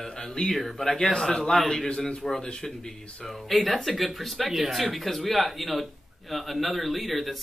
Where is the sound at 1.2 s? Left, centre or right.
Centre.